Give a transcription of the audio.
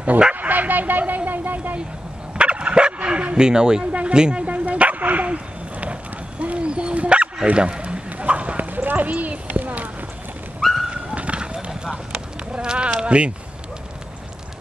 Away. Dai, dai, dai, dai, dai, dai, dai. Lin, away. Lin. Dai, dai, dai, dai, dai, dai. Dai, dai, dai. Lie down. Bravissima. Brava. Lin.